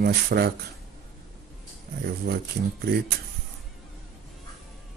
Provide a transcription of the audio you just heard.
Mais fraca. Aí eu vou aqui no preto.